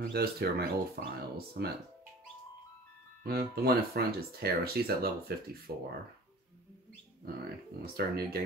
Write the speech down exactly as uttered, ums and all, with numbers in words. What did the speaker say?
Those two are my old files. I'm at... Well, the one in front is Tara. She's at level fifty-four. Alright, I'm gonna start a new game.